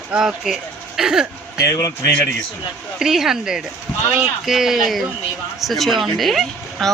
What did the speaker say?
కేవలం 300 ఇస్తుంది. 300. Okay, so చూడండి.